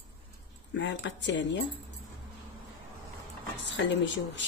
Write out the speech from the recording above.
المعلقة الثانية تخليهم يجيو.